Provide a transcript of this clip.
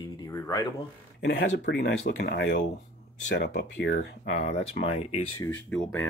DVD rewritable. And it has a pretty nice looking I/O setup up here. That's my Asus dual band.